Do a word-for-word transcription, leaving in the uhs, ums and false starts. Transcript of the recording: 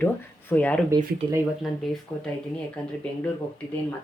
So ಯಾರೂ ಬೇಯಿಸಿದ್ದಿಲ್ಲ, ಇವತ್ತು ನಾನು ಬೇಯಿಸ್ಕೋತಾ ಇದ್ದೀನಿ. ಯಾಕಂದರೆ ಬೆಂಗ್ಳೂರಿಗೆ ಹೋಗ್ತಿದ್ದೆ.